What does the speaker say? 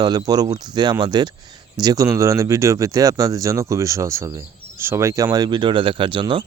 তাহলে পরবর্তীতে আমাদের যে কোনো ধরনের ভিডিও পেতে আপনাদের জন্য খুবই সহজ হবে। সবাইকে আমার এই ভিডিওটা দেখার জন্য।